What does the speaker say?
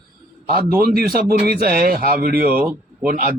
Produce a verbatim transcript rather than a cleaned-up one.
हा दोन दिवसापूर्वीचा आहे हा व्हिडिओ. कोण?